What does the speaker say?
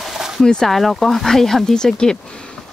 มือซ้ายเราก็พยายามที่จะเก็บ